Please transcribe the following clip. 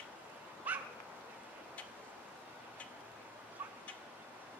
(no speech)